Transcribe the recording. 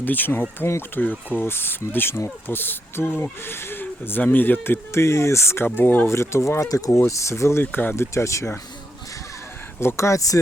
Медичного пункту, якогось медичного посту, заміряти тиск або врятувати когось. Велика дитяча локація.